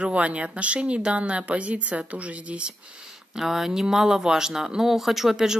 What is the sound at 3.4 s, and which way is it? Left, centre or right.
Speech, centre.